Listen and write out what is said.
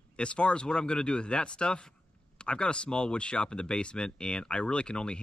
As far as what I'm going to do with that stuff, I've got a small wood shop in the basement, and I really can only